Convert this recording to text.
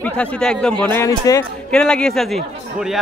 পিঠা চিঠা একদম বনাই আনিছে। কেনে লাগি আছে আজি? বঢ়িয়া।